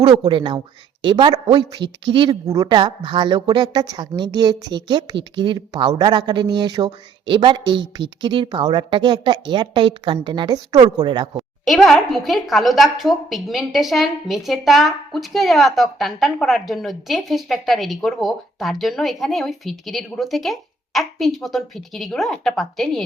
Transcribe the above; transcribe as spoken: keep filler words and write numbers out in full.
গুঁড়ো করে নাও। এবার ওই ফিটকিরির গুঁড়োটা ভালো করে একটা ছাঁকনি দিয়ে ছেঁকে ফিটকিরির পাউডার আকারে নিয়ে এসো। এবার এই ফিটকিরির পাউডারটাকে একটা এয়ারটাইট কন্টেনারে স্টোর করে রাখো। এবার মুখের কালো দাগ ছোপ, পিগমেন্টেশন, মেচেতা, কুচকে যাওয়া ত্বক টানটান করার জন্য যে ফেস প্যাকটা রেডি করব, তার জন্য এখানে ওই ফিটকিরির গুঁড়ো থেকে এক পিঞ্চ মতন ফিটকিরি গুঁড়ো একটা পাত্রে নিয়ে।